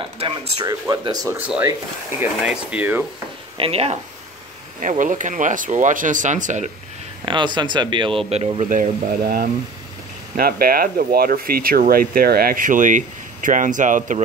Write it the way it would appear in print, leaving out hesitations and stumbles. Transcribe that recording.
Demonstrate what this looks like. You get a nice view. And yeah, we're looking west. We're watching the sunset. Well, the sunset be a little bit over there, but not bad. The water feature right there actually drowns out the